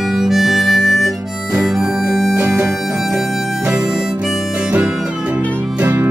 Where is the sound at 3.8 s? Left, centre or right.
Centre.